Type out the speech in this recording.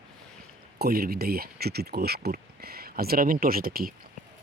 Колір віддає чуть-чуть коло шкур. А зараз він теж такий.